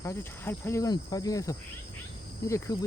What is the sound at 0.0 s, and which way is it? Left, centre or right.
Speech, centre.